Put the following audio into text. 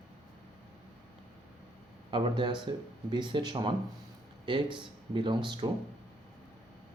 আবার দেওয়া আছে বি সেট সমান x belongs to.